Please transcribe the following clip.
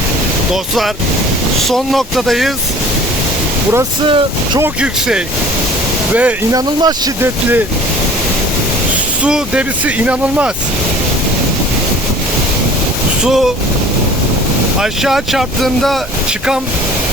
Dostlar, son noktadayız. Burası çok yüksek ve inanılmaz şiddetli. Su debisi inanılmaz. Su aşağı çarptığında çıkan